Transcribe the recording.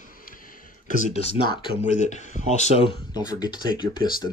because it does not come with it. Also, don't forget to take your piston.